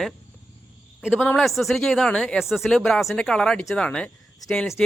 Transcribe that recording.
ഇതിപ്പോൾ നമ്മൾ SSൽ ചെയ്തതാണ്. SSൽ ബ്രാസിന്റെ കളർ അടിച്ചതാണ്. Stainless steel.